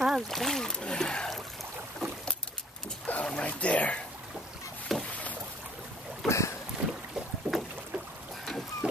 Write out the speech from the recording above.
Right there.